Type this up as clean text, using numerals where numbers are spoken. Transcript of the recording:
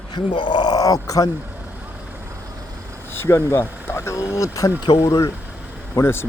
행복한 시간과 따뜻한 겨울을 보냈습니다.